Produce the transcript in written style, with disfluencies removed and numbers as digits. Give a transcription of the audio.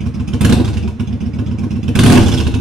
(no speech)